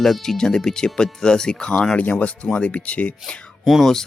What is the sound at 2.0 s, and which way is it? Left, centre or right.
Speech, left.